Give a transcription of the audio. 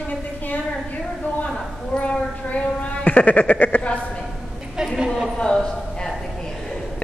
At the canner, if you ever go on a 4-hour trail ride, trust me, you will post at the canner.